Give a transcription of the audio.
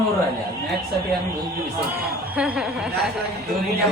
राहिल्या. मॅच साठी आम्ही भूक विसरतो. दोन्ही.